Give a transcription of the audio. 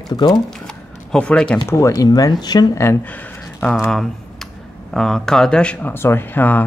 To go. Hopefully I can pull an invention and Kaladesh, sorry,